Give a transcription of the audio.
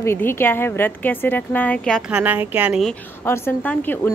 विधि क्या है, व्रत कैसे रखना है, क्या खाना है क्या नहीं, और संतान की।